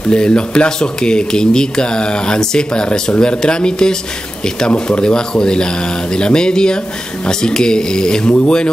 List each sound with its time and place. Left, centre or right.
0.1 s speech: left